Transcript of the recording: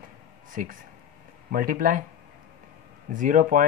6 multiply 0.